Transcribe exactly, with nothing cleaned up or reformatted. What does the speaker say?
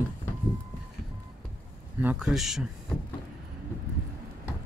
На крыше.